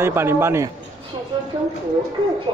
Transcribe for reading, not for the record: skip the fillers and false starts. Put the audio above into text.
108年。区间中途各站。